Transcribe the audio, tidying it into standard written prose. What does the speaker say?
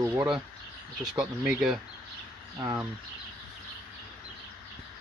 Water. I've just got the Mega.